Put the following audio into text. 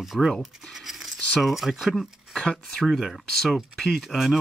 grill, so I couldn't cut through there. So Pete, I know